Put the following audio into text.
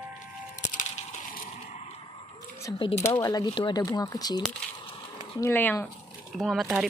Sampai di bawah lagi tu ada bunga kecil. Inilah yang bunga matahari.